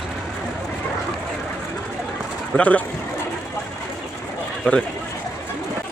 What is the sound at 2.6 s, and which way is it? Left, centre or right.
Speech, left.